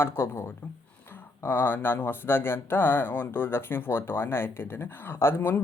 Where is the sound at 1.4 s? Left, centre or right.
Left.